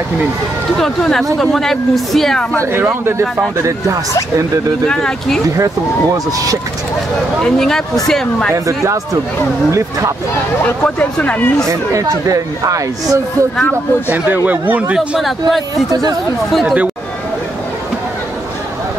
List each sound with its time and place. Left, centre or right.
0.7 s speech: centre
2.6 s speech: right
4.8 s speech: centre
5.6 s speech: right
7.4 s speech: centre
8.6 s speech: right
10.8 s speech: centre
11.7 s speech: right
14.0 s speech: right
15.0 s speech: centre
15.7 s speech: right
16.6 s speech: centre